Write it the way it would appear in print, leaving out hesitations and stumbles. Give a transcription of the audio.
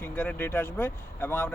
ফিঙ্গারের date আসবে এবং আপনার।